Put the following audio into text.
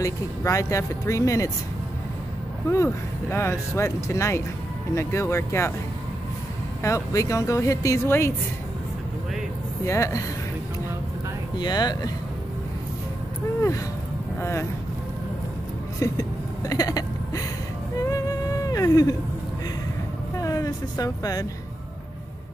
Could ride that for 3 minutes. Whew, Lord, sweating tonight in a good workout. Oh, we gonna go hit these weights. Let's hit the weights. Yeah. Sleeping well tonight. Yeah. Whew. Oh, this is so fun.